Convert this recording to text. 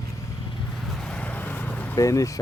Danish.